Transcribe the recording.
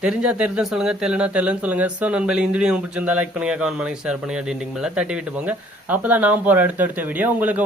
தெரிஞ்சா தெரிஞ்சுன்னு சொல்லுங்க, தெரியலனா தெரியலன்னு சொல்லுங்க. ஸோ நண்பர்களே, இந்த வீடியோ பிடிச்சிருந்தா லைக் பண்ணுங்க, கமெண்ட் பண்ணுங்க, ஷேர் பண்ணுங்க, டிண்டிங் மேல தட்டி விட்டு போங்க. அப்பதான் நான் போற அடுத்தடுத்த வீடியோ உங்களுக்கு.